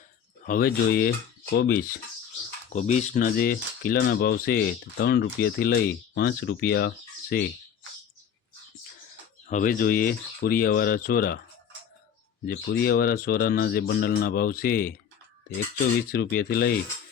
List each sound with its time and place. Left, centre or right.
0.4 s cutlery: left
2.7 s cutlery: left
6.1 s speech: left
9.5 s cutlery: left
12.5 s cutlery: left
16.1 s cutlery: left